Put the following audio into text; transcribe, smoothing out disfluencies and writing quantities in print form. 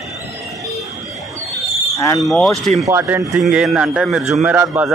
And most important thing ఏంటంటే మీరు జుమ్మేరాత్ బజార్.